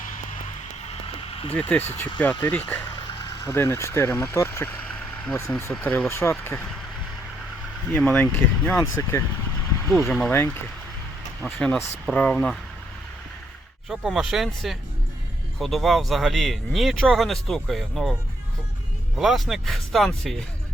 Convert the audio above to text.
2005 рік, 1,4 моторчик, 83 лошадки. Є маленькі нюансики, дуже маленькі. Машина справна. Що по машинці? Ходова взагалі нічого не стукає. Ну, власник станції.